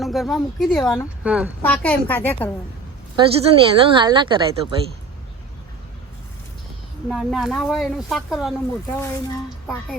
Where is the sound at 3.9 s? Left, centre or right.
Centre.